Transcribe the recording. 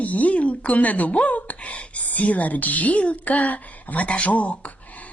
Гілку на дубок сіла бджілка ватажок.